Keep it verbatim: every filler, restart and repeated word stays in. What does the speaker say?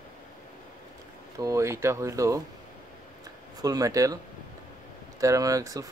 তো এইটা হইল ফুল মেটাল তেরো মেগাপিক্সেল।